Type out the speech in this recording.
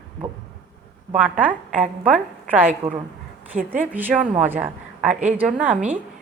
বাটা একবার ট্রাই করুন, খেতে ভীষণ মজা। আর এই জন্য আমি।